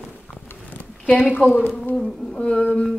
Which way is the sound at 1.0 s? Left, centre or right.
Left.